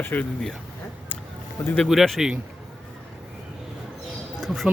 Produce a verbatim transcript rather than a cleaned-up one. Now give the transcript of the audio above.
আসে ওদিক দিয়ে, ওদিক দিয়ে ঘুরে আসি। খুব সুন্দর।